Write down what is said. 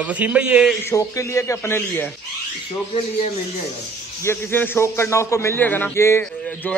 वसीम भाई, ये शौक के लिए कि अपने लिए है? शौक के लिए मिल जाएगा। ये किसी ने शौक करना उसको मिल जाएगा ना। ये जो।